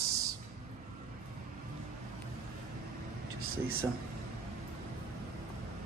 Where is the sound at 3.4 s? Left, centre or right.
Right.